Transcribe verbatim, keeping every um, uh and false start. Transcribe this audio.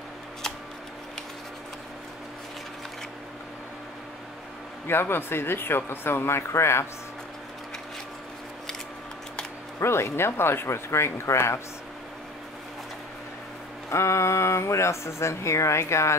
Y'all gonna see this show up in some of my crafts. Really, nail polish works great in crafts. Um, what else is in here? I got